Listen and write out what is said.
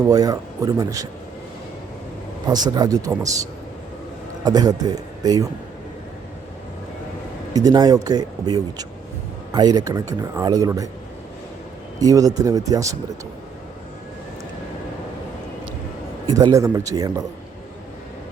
പോയ ഒരു മനുഷ്യൻ, പാസ്റ്റർ രാജു തോമസ്, അദ്ദേഹത്തെ ദൈവം ഇതിനായൊക്കെ ഉപയോഗിച്ചു. ആയിരക്കണക്കിന് ആളുകളുടെ ജീവിതത്തിന് വ്യത്യാസം വരുത്തും. ഇതല്ലേ നമ്മൾ ചെയ്യേണ്ടത്?